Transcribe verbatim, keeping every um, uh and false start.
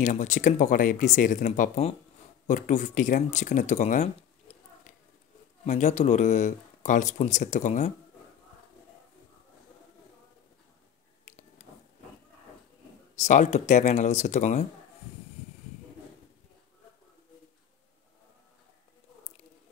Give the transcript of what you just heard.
நம்ம சிக்கன் பக்கோடா எப்படி செய்கிறதுன்னு பார்ப்போம். ஒரு two fifty gram chicken எடுத்துக்கோங்க. மஞ்சாத்தூள் ஒரு கால் ஸ்பூன் சேர்த்துக்கோங்க. சால்ட்டு தேவையான அளவு சேர்த்துக்கோங்க.